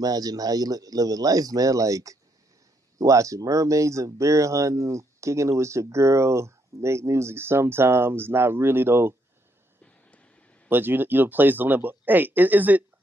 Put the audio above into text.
Imagine how you living life, man. Like you watching mermaids and bear hunting, kicking it with your girl, make music sometimes, not really though. But you the place to limbo. Hey, is it?